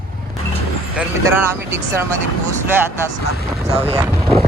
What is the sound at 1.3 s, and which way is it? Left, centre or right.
Speech, centre.